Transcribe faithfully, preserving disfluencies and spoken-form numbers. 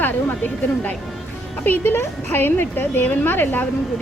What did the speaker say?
അദ്ദേഹത്തിനുണ്ടായി. അപ്പോൾ ഇതിൽ ഭയന്നിട്ട് ദേവന്മാരെല്ലാവരും കൂടി.